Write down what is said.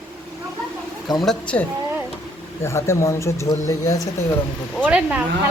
কামড়াচ্ছে? হাতে মাংস ঝোল লেগে আছে তাই ওরকম করছে। ওরে না।